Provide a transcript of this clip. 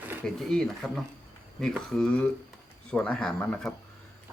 เป๋นจาอี้นะครับเนาะ นี่ก็คือส่วนอาหารมันนะครับ